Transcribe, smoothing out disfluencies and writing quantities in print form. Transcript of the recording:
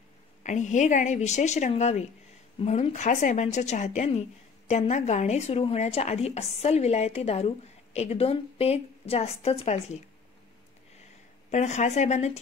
आणि हे गाणे विशेष रंगावे म्हणून खासाहेबांच्या चाहत्यांनी त्यांना गाणे सुरू होण्याच्या आधी अस्सल विलायती दारू एक दोन पेग जास्तच पाजली. पण खासाहेबांना.